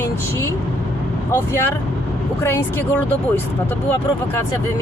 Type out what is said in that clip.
Ofiar ukraińskiego ludobójstwa. To była prowokacja.